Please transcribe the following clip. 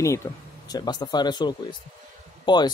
Finito, cioè basta fare solo questo. Poi.